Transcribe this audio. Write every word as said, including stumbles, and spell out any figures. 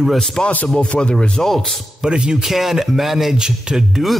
responsible for the results. But if you can manage to do